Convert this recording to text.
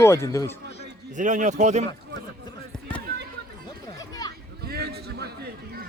Один, дивись. Зелені, отходим.